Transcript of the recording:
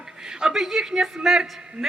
Аби їхня смерть не.